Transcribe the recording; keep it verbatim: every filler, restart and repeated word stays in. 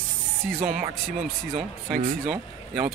six ans maximum, six ans, cinq six ans. Et entre